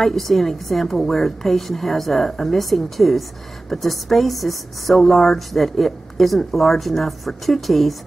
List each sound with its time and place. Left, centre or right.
0.0 s a woman's voice: centre